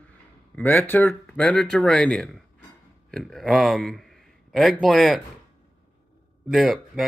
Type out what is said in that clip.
Mediterranean eggplant dip.